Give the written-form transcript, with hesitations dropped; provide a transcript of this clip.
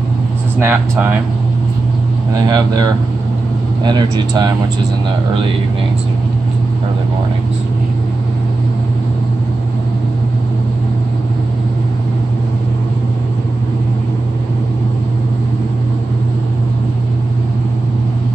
This is nap time, and they have their energy time, which is in the early evenings and early mornings.